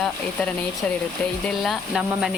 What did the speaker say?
ಈ ಥರ ನೇಚರ್ ಇರುತ್ತೆ. ಇದೆಲ್ಲ ನಮ್ಮ ಮನೆ.